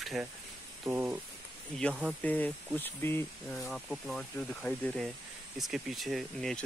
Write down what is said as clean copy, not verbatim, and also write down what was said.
है। तो यहाँ पे कुछ भी आपको प्लांट जो दिखाई दे रहे हैं, इसके पीछे नेचर।